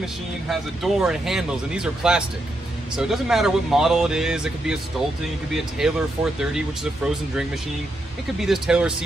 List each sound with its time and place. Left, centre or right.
0.0 s speech: centre
8.4 s speech: centre